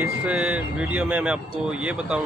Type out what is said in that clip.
इस वीडियो में मैं आपको ये बताऊं।